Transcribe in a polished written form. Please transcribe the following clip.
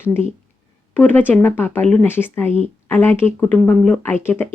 పూర్వజన్మ పాపాలు నశిస్తాయి. అలాగే కుటుంబంలో ఐక్యత.